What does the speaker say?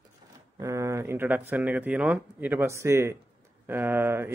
Introduction එක තියෙනවා. ඊට පස්සේ.